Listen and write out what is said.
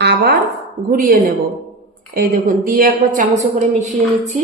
আবার ঘুরিয়ে নেব। এই দেখুন, দিয়ে একবার চামচে করে মিশিয়ে নিচ্ছি।